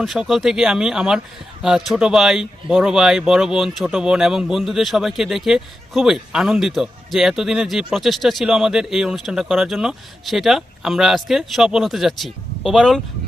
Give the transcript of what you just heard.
সকাল থেকে আমি আমার ছোট ভাই, বড় ভাই, বড় বোন, ছোট বোন এবং বন্ধুদের সবাইকে দেখে খুবই আনন্দিত যে এতদিনের যে প্রচেষ্টা ছিল আমাদের এই অনুষ্ঠানটা করার জন্য, সেটা আমরা আজকে সফল হতে যাচ্ছি। ওভারঅল।